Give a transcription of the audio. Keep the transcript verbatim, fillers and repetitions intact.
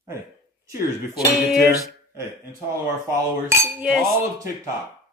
Hey, cheers before we get Cheers. There. Hey, and to all of our followers, Yes. to all of TikTok.